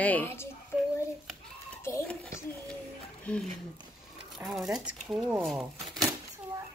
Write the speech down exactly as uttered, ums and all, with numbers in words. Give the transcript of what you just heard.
Hey. Magic board. Thank you. Oh, that's cool.